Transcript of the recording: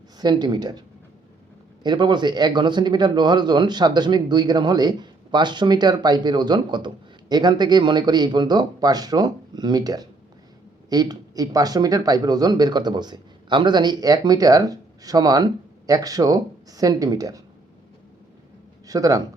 Centimetre. এরপর বলছে 1 ঘন সেন্টিমিটার লোহার ওজন 7.2 গ্রাম হলে 500 মিটার পাইপের ওজন কত? এখান থেকে মনে করি এই পর্যন্ত 500 মিটার। এই 500 মিটার পাইপের ওজন বের করতে বলছে। আমরা জানি 1 মিটার সমান 100 সেন্টিমিটার। সুতরাং